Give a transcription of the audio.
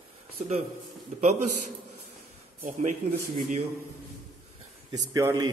So the purpose of making this video is purely